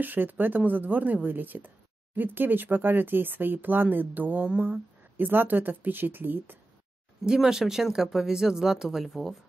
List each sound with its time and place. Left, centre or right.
0.0 s speech: right
7.2 s speech: centre